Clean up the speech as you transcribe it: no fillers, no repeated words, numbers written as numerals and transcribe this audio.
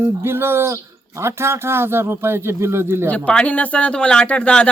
Bill 8-8 हजार रुपयाचे bill दिले आम्हाला. म्हणजे पाणी नसताना तुम्हाला 8-8, 10-10.